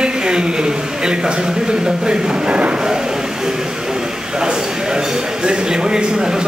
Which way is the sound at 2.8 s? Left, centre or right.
Centre.